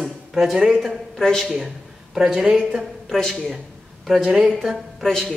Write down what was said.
Para a direita, para a esquerda, para a direita, para a esquerda, para a direita, para a esquerda.